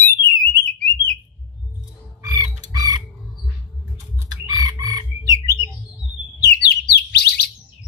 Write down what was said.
(no speech)